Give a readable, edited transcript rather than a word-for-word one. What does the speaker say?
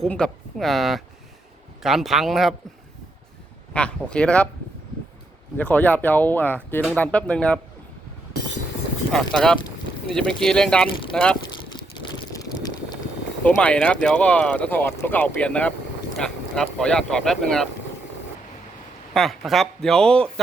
คุ้มกับ การพังนะครับ อ่ะโอเคนะครับ เดี๋ยวขออนุญาตไปเอาเกจแรงดันแป๊บหนึ่งนะครับ อ่ะนะครับ นี่จะเป็นเกจแรงดันนะครับ ตัวใหม่นะครับ เดี๋ยวก็จะถอดตัวเก่าเปลี่ยนนะครับอ่ะนะครับ ขออนุญาตถอดแป๊บหนึ่งนะครับ อ่ะนะครับ เดี๋ยว